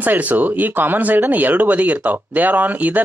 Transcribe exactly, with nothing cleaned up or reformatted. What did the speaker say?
Sides ಈ common side ಅನ್ನ ಎರಡು ಬದಿಗೆ ಇರ್ತಾವ. They are on either.